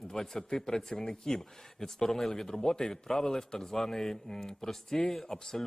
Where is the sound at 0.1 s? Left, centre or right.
Centre.